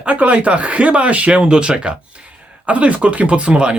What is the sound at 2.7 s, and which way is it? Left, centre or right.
Speech, right.